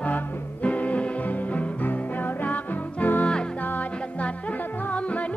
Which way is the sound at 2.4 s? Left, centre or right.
Left.